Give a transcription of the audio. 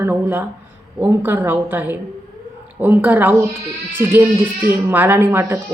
9ला ओमकार राऊत आहे. ओमकार राऊतची गेम दिसते, मला नाही वाटत.